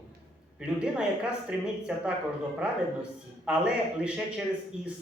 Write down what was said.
Людина, яка стремиться також до праведності, але лише через Ісуса.